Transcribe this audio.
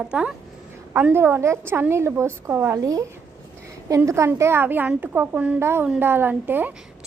తర్వాత అందులోనే చన్నీళ్ళు పోసుకోవాలి. ఎందుకంటే అవి అంటుకోకుండా ఉండాలంటే.